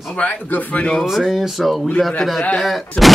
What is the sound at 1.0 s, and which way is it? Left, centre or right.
Speech, centre.